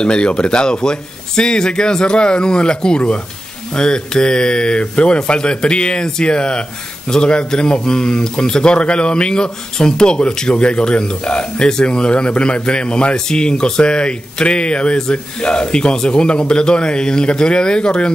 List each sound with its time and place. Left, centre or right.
0.0 s speech: centre